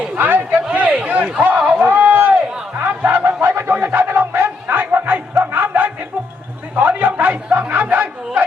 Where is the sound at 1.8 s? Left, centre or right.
Right.